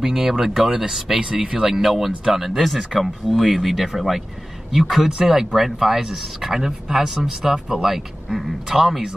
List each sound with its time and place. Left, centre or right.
0.0 s speech: centre